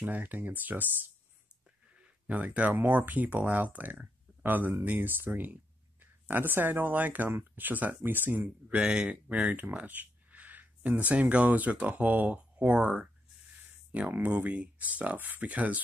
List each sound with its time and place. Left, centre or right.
0.0 s speech: right
2.0 s a sound: right
2.7 s speech: right
7.2 s speech: right
7.6 s speech: right
9.5 s a sound: right
11.0 s speech: right
14.3 s speech: right